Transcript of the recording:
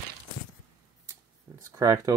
It's cracked